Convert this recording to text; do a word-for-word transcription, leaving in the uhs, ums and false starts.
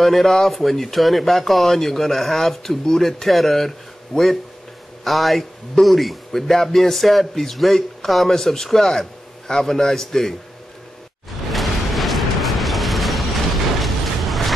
Turn it off. When you turn it back on, you're gonna have to boot it tethered with iBooty. With that being said, please rate, comment, subscribe. Have a nice day.